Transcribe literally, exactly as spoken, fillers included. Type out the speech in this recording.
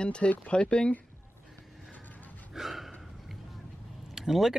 Intake piping. And look at